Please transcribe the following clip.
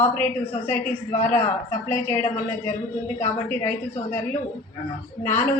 Cooperative societies ద్వారా supply చేయడం అన్నది జరుగుతుంది. కాబట్టి రైతు సోదరులు నానో.